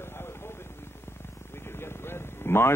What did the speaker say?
Mars.